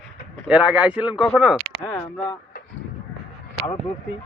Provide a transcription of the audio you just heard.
এর আগে আইছিলেন কখনো? হ্যাঁ, আমরা আরো ধরছি।